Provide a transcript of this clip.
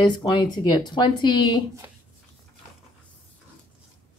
Is going to get 20.